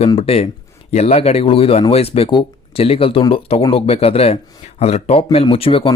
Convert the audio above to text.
ಅಂದ್ಬಿಟ್ಟು ಎಲ್ಲ ಗಾಡಿಗಳಿಗೂ ಇದು ಅನ್ವಯಿಸಬೇಕು. ಜಲ್ಲಿಕಲ್ಲು ತೊಗೊಂಡು ಹೋಗ್ಬೇಕಾದ್ರೆ ಅದರ ಟಾಪ್ ಮೇಲೆ ಮುಚ್ಚಬೇಕು.